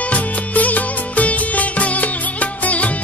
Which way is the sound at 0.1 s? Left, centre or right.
Left.